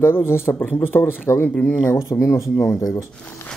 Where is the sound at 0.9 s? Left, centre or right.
Left.